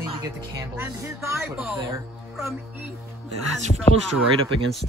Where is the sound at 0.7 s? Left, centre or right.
Centre.